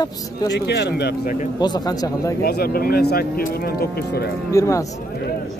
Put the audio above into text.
2,5 deyapmiz aka. Bo'lsa qancha qildi aka? Hozir 1 million 800, 1 million 900 so'rayapti. Bermas.